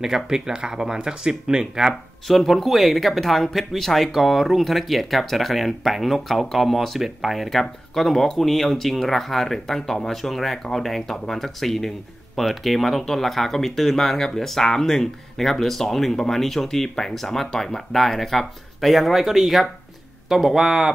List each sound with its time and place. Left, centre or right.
0.0 s speech: centre
2.2 s speech: centre